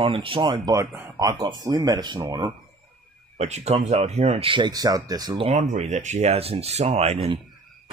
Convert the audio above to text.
On inside, but I've got flea medicine on her. But she comes out here and shakes out this laundry that she has inside, and